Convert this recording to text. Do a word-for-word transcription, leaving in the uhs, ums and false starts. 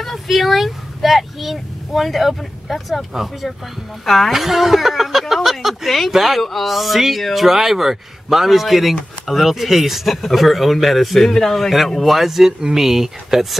I have a feeling that he wanted to open. That's a Oh. reserve parking, Mom. I know where I'm going. Thank Back you, all of seat you. Driver. Mommy's getting a little taste of her own medicine. Move it all the way And it wasn't me that